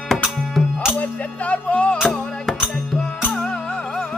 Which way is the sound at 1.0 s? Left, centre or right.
Left.